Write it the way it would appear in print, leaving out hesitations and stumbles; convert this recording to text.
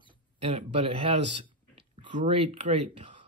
But it has great, great